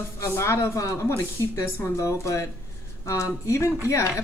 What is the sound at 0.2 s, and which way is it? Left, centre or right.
Speech, left.